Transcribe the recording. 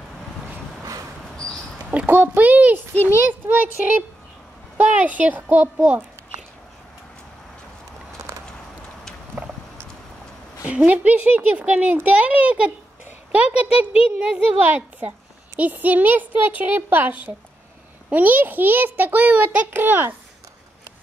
Клопы из семейства черепашьих клопов. Напишите в комментариях, как этот вид называется. Из семейства черепашек. У них есть такой вот окрас.